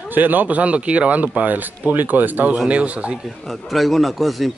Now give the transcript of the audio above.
Sí, no, pues ando aquí grabando para el público de Estados Unidos, así que... Traigo una cosa.